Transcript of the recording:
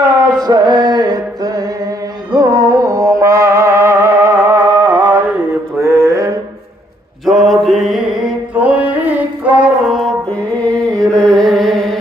আকাশেতে ঘুমায়। প্রেম যদি তুই করবি রে।